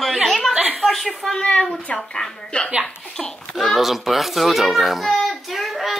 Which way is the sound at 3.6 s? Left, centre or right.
Centre.